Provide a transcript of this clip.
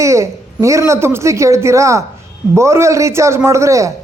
ನೀರನ್ನ ತುಂಬಿಸ್ಲಿಕ್ಕೆ ಹೇಳ್ತೀರಾ? Borewell recharge ಮಾಡಿದ್ರೆ.